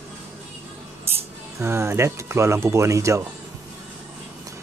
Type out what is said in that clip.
Ha, lihat keluar lampu berwarna hijau.